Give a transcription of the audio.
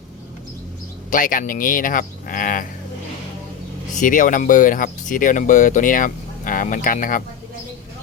ใกล้กันอย่างนี้นะครับ Serial number นะครับ serial number ตัวนี้นะครับ เหมือนกันนะครับ